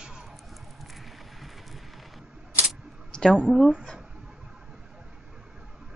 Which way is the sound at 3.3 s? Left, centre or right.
Centre.